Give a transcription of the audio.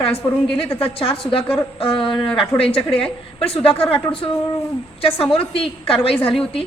Transfer होऊन गेले, त्याचा चार्ज सुधाकर राठोड यांच्याकडे आहे. पण सुधाकर राठोडच्या समोरच ती कारवाई झाली होती.